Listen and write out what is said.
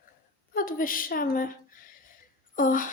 Podwyższamy o